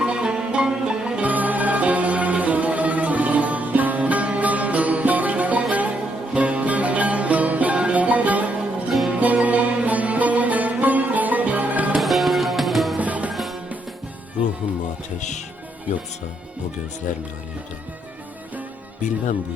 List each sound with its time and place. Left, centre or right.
0.0 s music: right
1.3 s music: right
11.9 s music: centre
13.0 s music: right
13.3 s music: centre